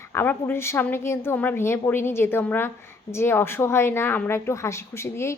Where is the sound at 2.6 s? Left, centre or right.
Left.